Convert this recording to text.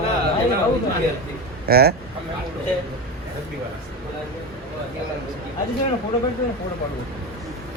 હે? આજે છે ને ફોટો પાડતો ને ફોટો પાડવો.